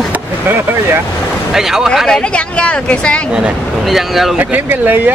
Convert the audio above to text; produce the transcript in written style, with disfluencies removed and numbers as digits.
Dạ. Ê nhậu hả đây? Nó văng ra rồi kìa Sang. Nè nè. Nó văng ra luôn. Kiếm cái ly á.